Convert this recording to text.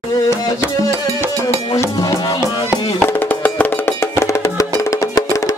Adje, bonjou.